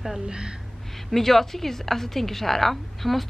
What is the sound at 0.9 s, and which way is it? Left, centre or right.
A woman's voice, centre.